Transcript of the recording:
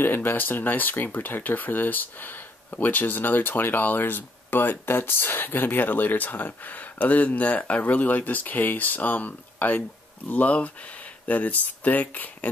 Invest in a nice screen protector for this, which is another $20, but that's going to be at a later time. Other than that, I really like this case. I love that it's thick.